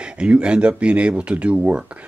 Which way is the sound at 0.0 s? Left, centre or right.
Centre.